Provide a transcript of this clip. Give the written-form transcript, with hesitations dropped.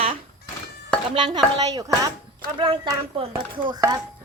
กำลังทำอะไรอยู่ครับ กำลังตามป่นปลาทูครับ